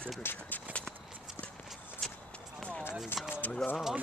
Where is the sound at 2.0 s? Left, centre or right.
Centre.